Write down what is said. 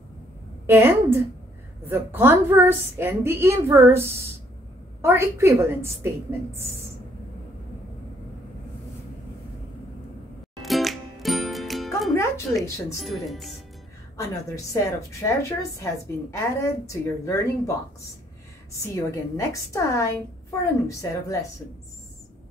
And the converse and the inverse are equivalent statements. Congratulations, students! Another set of treasures has been added to your learning box. See you again next time for a new set of lessons.